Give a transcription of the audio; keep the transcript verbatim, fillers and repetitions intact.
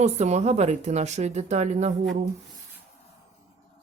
Носимо габарити нашої деталі нагору.